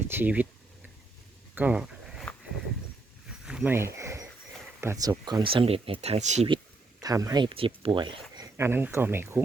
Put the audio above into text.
ชีวิต ก็ ไม่ ประสบความสำเร็จในทางชีวิตทำให้เจ็บป่วย อันนั้นก็ไม่คุ้ม